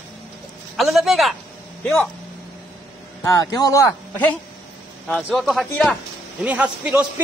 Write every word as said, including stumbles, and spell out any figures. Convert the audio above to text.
Ada lebih tak? Tengok. Ah, tengok luar. Okey. Ah, so aku haki lah. Ini high speed, low speed.